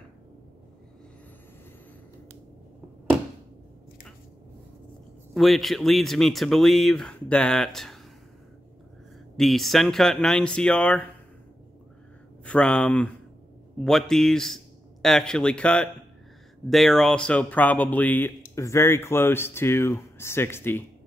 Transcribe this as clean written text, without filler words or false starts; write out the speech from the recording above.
Which leads me to believe that the Sencut 9CR, from what these actually cut, they are also probably very close to 60.